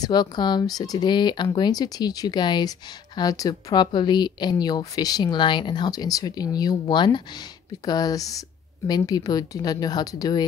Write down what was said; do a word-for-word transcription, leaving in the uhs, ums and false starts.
Welcome. So today I'm going to teach you guys how to properly end your fishing line and how to insert a new one, because many people do not know how to do it.